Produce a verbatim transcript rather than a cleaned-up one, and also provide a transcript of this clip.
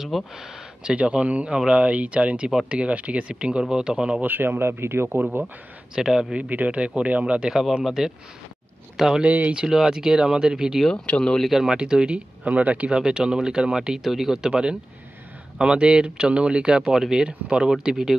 আসবো। সে যখন আমরা এই চার ইঞ্চি পট থেকে গাছটিকে শিফটিং করব তখন অবশ্যই আমরা ভিডিও করব, সেটা ভিডিওটা করে আমরা দেখাবো আপনাদের। তাহলে এই ছিল আজকের আমাদের ভিডিও চন্দ্রমল্লিকার মাটি তৈরি, আপনারা কীভাবে চন্দ্রমল্লিকার মাটি তৈরি করতে পারেন। আমাদের চন্দ্রমল্লিকা পর্বের পরবর্তী ভিডিও।